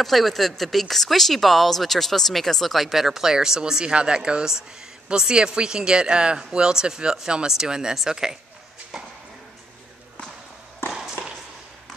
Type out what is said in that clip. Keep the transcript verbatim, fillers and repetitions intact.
Play with the, the big squishy balls, which are supposed to make us look like better players, so we'll see how that goes. We'll see if we can get uh, Will to film us doing this. Okay.